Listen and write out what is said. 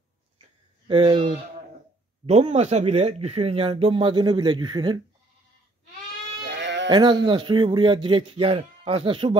Donmasa bile düşünün, yani donmadığını bile düşünün. En azından suyu buraya direkt, yani aslında su.